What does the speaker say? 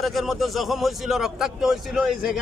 মধ্যে জখম হয়েছিল, রক্তাক্ত হয়েছিল, এই জায়গায়।